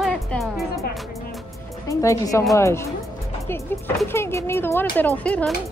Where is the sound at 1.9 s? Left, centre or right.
Centre.